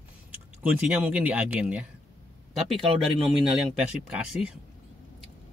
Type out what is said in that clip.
Kuncinya mungkin di agen ya. Tapi kalau dari nominal yang Persib kasih,